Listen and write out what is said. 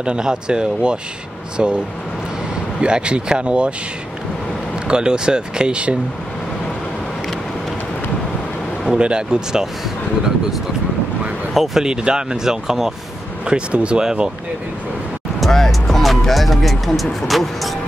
On how to wash, so you actually can wash. Got a little certification, all of that good stuff. All that good stuff, man. My bad. Hopefully the diamonds don't come off, crystals, whatever. Alright, come on guys, I'm getting content for both.